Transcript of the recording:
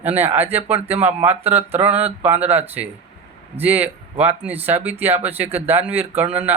અને આજે પણ તેમાં માત્ર 3 જ પાંદડા છે, જે વાતની સાબિતી આપે છે કે દાનવીર કર્ણના.